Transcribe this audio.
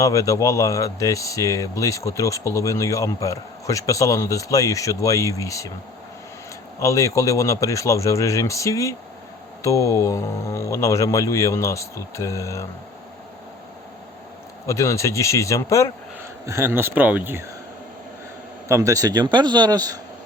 Видавала десь близько 3,5 ампер, хоч писала на дисплеї, що 2,8. Але коли вона перейшла вже в режим CV, то вона вже малює в нас тут 11,6 ампер. Насправді там 10 ампер зараз.